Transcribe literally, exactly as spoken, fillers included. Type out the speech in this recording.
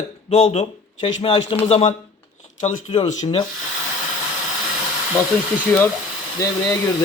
Doldu. Çeşmeyi açtığımız zaman çalıştırıyoruz şimdi. Basınç düşüyor. Devreye girdi.